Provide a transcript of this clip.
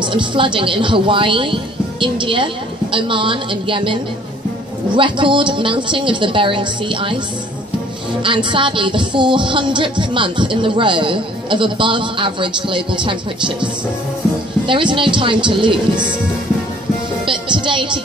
And flooding in Hawaii, India, Oman and Yemen, record melting of the Bering Sea ice, and sadly the 400th month in the row of above average global temperatures. There is no time to lose. But today,